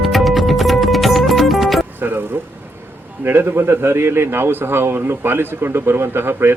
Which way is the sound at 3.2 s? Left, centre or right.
Right.